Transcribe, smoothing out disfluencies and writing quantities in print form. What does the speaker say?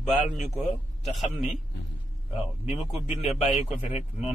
Baal ñu ko te xam ni waaw, ni ma ko bindee bàyyi ko fi rek noonu.